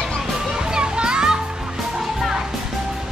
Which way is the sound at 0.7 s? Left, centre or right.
Right.